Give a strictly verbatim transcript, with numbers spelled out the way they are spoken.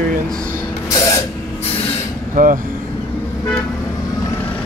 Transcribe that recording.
Experience. Uh,